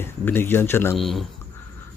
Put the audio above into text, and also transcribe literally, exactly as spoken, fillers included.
Binigyan siya ng